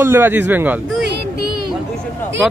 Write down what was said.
গোল দেবে আজ ইস্ট বেঙ্গল? 2-3।